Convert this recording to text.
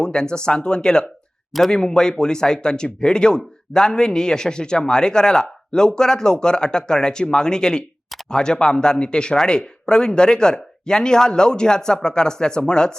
त्यांचं सांत्वन केलं. नवी मुंबई पोलीस आयुक्तांची भेट घेऊन दानवेंनी यशस्वीच्या मारेकऱ्याला लवकरात लवकर अटक करण्याची मागणी केली. भाजपा आमदार नितेश राणे, प्रवीण दरेकर यांनी हा लव जिहादचा प्रकार असल्याचं म्हणत.